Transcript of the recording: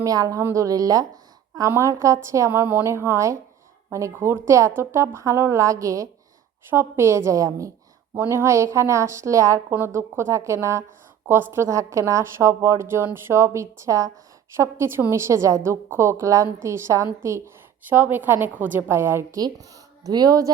আমি আলহামদুলিল্লাহ, আমার কাছে আমার মনে হয় মানে ঘুরতে এতটা ভালো লাগে, সব পেয়ে যাই আমি। মনে হয় এখানে আসলে আর কোনো দুঃখ থাকে না, কষ্ট থাকে না, সব অর্জন, সব ইচ্ছা, সব কিছু মিশে যায়, দুঃখ, ক্লান্তি, শান্তি সব এখানে খুঁজে পাই আর কি। ধুয়েও।